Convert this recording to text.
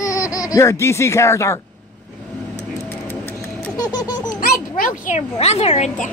You're a DC character! I broke your brother.